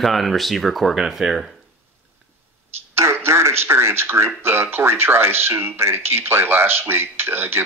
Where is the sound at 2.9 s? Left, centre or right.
Right.